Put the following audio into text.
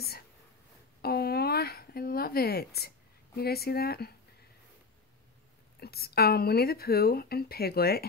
Oh, I love it. You guys see that? It's Winnie the Pooh and Piglet.